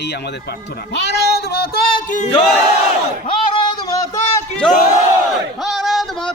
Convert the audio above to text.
এই আমাদের প্রার্থনা। ভারত মাতা কি জয়! ভারত মাতা কি জয়! ভারত।